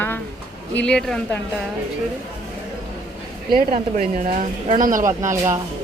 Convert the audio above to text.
ఈ లీటర్ ఎంత అంట చూడు, లీటర్ ఎంత పడింది? 214.